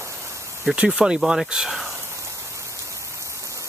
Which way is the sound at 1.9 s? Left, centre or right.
Right.